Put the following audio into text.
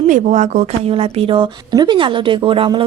မေဘဝကိုခံယူလိုက်ပြီးတော့အနုပညာလုပ်တွေကိုတော့မ